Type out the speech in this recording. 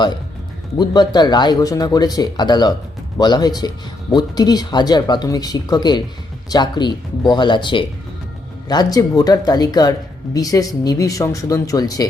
হয়। বুধবার তার রায় ঘোষণা করেছে আদালত। বলা হয়েছে, 32,000 প্রাথমিক শিক্ষকের চাকরি বহাল আছে। রাজ্যে ভোটার তালিকার বিশেষ নিবিড় সংশোধন চলছে।